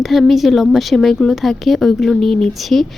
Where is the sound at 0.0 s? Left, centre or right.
Centre.